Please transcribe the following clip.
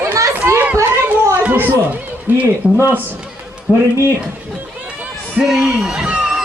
У нас є переможець. Ну що, і у нас переміг Сергій.